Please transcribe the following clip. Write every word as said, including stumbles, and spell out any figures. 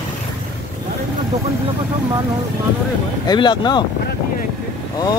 দোকানবিলাকো চব মানুহৰ মানুহৰে হয়। এইবিলাক ন? ভাড়া দি আহিছে। অ।